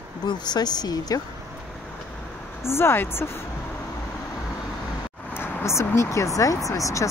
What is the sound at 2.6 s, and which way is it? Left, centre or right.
Speech, left.